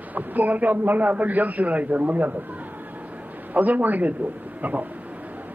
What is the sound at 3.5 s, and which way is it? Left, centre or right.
A man's voice, right.